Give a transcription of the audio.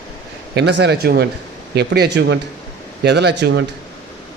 என்ன sir achievement? எப்படி achievement? எதில் அச்சீவ்மெண்ட்?